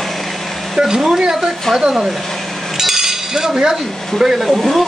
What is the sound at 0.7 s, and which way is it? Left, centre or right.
Speech, centre.